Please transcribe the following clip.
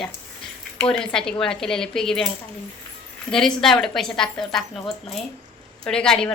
पोरींसाठी गोळा केलेले piggy bank आहे. घरी सुद्धा एवढे पैसे टाकणं होत नाही एवढे गाडीवर.